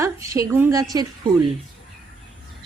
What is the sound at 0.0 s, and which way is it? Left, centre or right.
A woman's voice, centre.